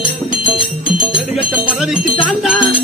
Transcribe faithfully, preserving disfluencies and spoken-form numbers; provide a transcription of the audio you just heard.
கெடுகட்ட பதவிக்கு தாண்டா.